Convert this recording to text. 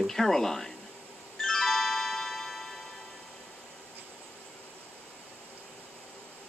Caroline.